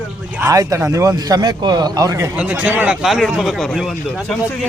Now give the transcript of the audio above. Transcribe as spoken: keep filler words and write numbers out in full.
ಆಯ್ತಣ್ಣ, ನೀವೊಂದು ಕ್ಷಮೆ ಕೋ- ಅವ್ರಿಗೆ. ಒಂದು ಕ್ಷಮೆ, ಕಾಲು ಹಿಡ್ಕೋಬೇಕು ಅವರು. ನೀವೊಂದು.